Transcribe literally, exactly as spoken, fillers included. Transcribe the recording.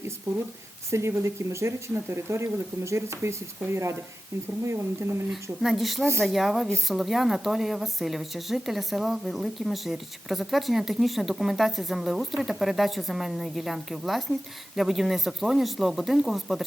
І споруд в селі Великі Межиричі на території Великомежирицької сільської ради. Інформує Валентина Мельничук. Надійшла заява від Солов'я Анатолія Васильовича, жителя села Великі Межирічі, про затвердження технічної документації землеустрою та передачу земельної ділянки у власність для будівництва обслуговування житлового будинку, господарських.